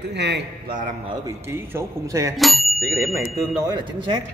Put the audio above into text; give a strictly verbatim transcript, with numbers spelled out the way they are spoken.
Thứ hai là nằm ở vị trí số khung xe. Thì cái điểm này tương đối là chính xác.